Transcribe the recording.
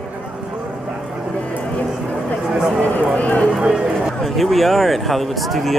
And here we are at Hollywood Studios.